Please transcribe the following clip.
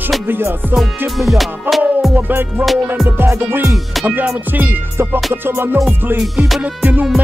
Trivia, so give me a bankroll and a bag of weed. I'm guaranteed to fuck her till her nose bleed. Even if your new man.